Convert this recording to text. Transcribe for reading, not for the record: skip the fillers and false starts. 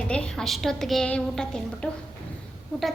ಇದೆ. ಅಷ್ಟೊತ್ತಿಗೆ ಊಟ ತಿಂದ್ಬಿಟ್ಟು ಊಟ.